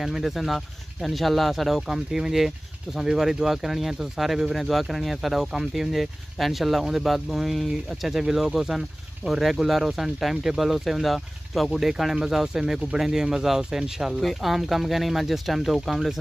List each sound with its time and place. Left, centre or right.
0.0 s speech: centre